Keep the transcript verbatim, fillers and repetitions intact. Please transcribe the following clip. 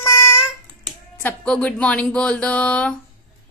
सबको good morning बोल दो।